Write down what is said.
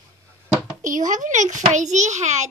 Are you having a crazy head?